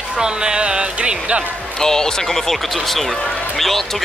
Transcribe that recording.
Från grinden. Ja, och sen kommer folk och snor. Men jag tog